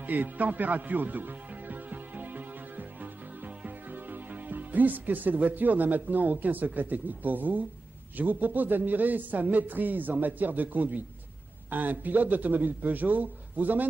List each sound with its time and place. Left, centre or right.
0.0 s music: right
8.2 s a man's voice: right